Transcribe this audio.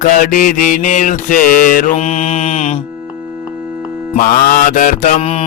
கடிதினில் சேரும் மாதர்தம்.